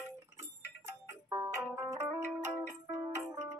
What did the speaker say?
(no speech)